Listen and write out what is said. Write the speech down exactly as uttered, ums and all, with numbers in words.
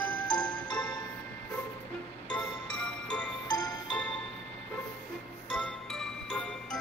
(no speech)